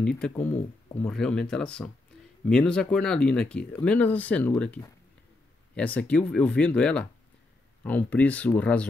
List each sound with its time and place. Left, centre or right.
0.0 s speech: centre